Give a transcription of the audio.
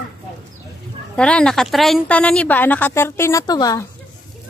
Tara, naka 30 na ni ba? Naka 30 na to ba?